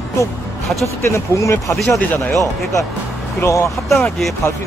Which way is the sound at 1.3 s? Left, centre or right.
Left.